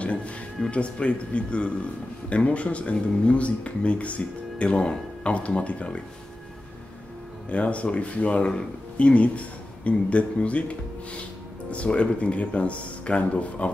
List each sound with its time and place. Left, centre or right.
0.7 s speech: centre
7.4 s speech: left